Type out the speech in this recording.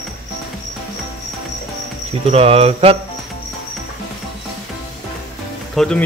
뒤돌아가. 더듬이.